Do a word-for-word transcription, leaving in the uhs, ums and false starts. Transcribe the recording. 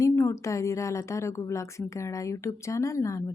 ನೀವು ನೋಡ್ತಾ ಇದ್ದೀರಾ Lata Raghu vlogs in Kannada YouTube channel. ನಾನು.